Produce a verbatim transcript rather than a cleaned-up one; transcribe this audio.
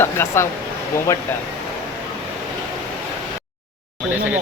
कसा बोंबटता. म्हणजे सगळे.